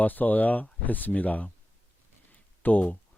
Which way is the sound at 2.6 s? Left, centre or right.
Left.